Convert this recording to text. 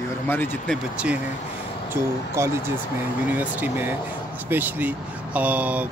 और हमारे जितने बच्चे हैं जो कॉलेजेस में, यूनिवर्सिटी में, स्पेशली।